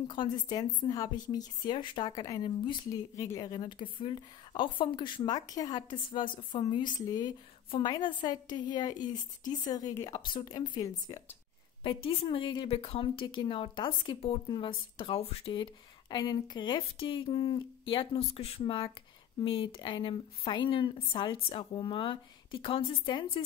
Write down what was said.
Konsistenzen habe ich mich sehr stark an einen Müsli-Riegel erinnert gefühlt. Auch vom Geschmack her hat es was vom Müsli. Von meiner Seite her ist dieser Riegel absolut empfehlenswert. Bei diesem Riegel bekommt ihr genau das geboten, was draufsteht. Einen kräftigen Erdnussgeschmack mit einem feinen Salzaroma. Die Konsistenz ist